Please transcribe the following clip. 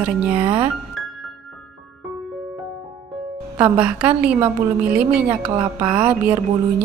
Tambahkan 50 ml minyak kelapa biar bolunya